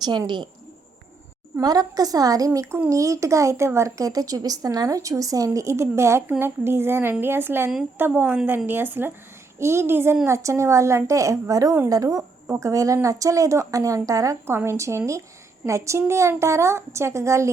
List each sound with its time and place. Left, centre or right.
1.6 s a woman's voice: right
14.4 s a woman's voice: right